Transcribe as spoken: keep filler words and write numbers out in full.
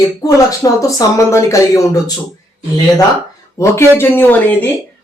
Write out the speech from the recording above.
ఎక్కువ లక్షణాలతో సంబంధాన్ని కలిగి ఉండొచ్చు, లేదా ఒకే జన్యువు అనేది.